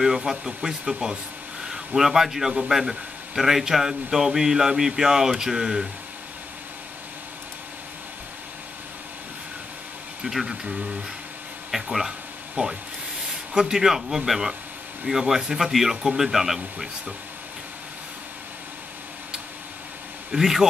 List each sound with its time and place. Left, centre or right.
0.0 s speech: centre
10.2 s speech: centre
12.6 s speech: right
13.7 s speech: centre
20.2 s speech: centre